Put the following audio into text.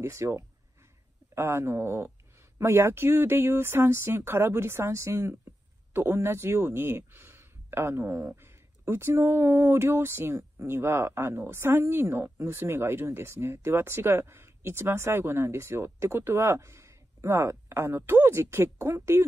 ですよ。まあ、野球でいう三振、空振り三振と同じように、うちの両親には、3人の娘がいるんですね。で、私が一番最後なんですよ。ってことは、まあ、当時結婚っていう